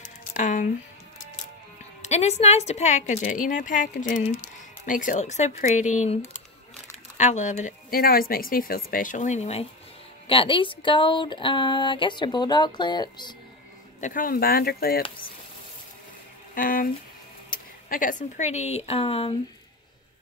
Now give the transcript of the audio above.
And it's nice to package it. You know, packaging makes it look so pretty, and I love it. It always makes me feel special anyway. Got these gold, I guess they're bulldog clips. They call them binder clips. I got some pretty